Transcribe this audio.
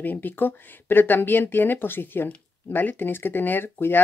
Bien picot, pero también tiene posición, ¿vale? Tenéis que tener cuidado.